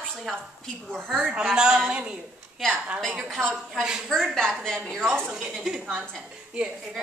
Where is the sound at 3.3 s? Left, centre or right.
Centre.